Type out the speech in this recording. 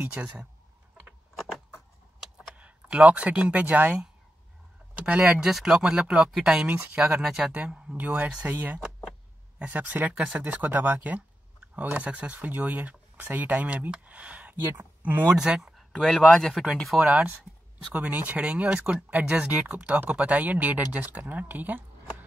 Features है। Clock setting पे जाए तो पहले एडजस्ट क्लॉक, मतलब क्लॉक की टाइमिंग्स क्या करना चाहते हैं, जो है सही है, ऐसे आप सिलेक्ट कर सकते हैं इसको दबा के। हो गया सक्सेसफुल, जो ये सही टाइम है अभी। ये मोड्स है 12 आवर्स या फिर 24 आवर्स, इसको भी नहीं छेड़ेंगे। और इसको एडजस्ट डेट को तो आपको पता ही है, डेट एडजस्ट करना, ठीक है।